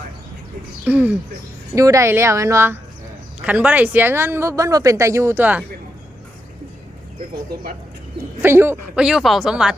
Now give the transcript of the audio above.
อยู่ได้แล้วแม่นบ่ คันบ่ได้เสียเงินมันบ่เป็นตาอยู่ตัว ไปเฝ้าสมบัติ ไปอยู่เฝ้าสมบัติ